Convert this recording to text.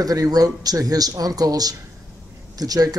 That he wrote to his uncles, the